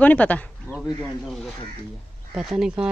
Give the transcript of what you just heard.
को नहीं पता। वो भी ढूंढ ढूंढ के थक गई है। पता नहीं कहाँ।